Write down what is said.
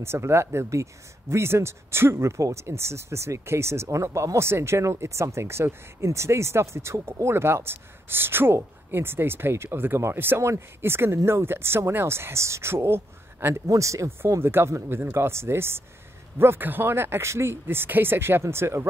And stuff like that. There'll be reasons to report in specific cases or not, but I must say in general, it's something. So in today's stuff, they talk all about straw in today's page of the Gemara. If someone is going to know that someone else has straw and wants to inform the government with regards to this, Rav Kahana, actually, this case actually happened to a